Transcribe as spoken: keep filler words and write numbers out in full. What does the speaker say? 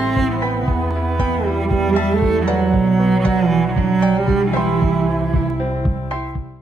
(no speech)